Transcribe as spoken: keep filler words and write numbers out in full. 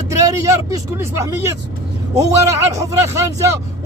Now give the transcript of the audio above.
الدراري يا ربي شكون اللي صبح ميت وهو راه على الحفرة خانزه.